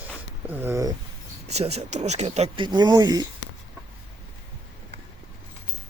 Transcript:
Зараз я трошки так підніму і.